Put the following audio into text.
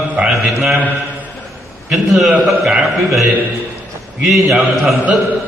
Tại Việt Nam. Kính thưa tất cả quý vị, ghi nhận thành tích.